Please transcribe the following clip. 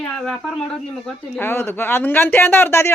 ವ್ಯಾಪಾರ ಮಾಡೋದು ನಿಮಗೆ ಗೊತ್ತಿಲ್ಲ. ಹೌದು, ಹಂಗಂತ ಅಂದ ಅವ್ರ ದಾದಿ.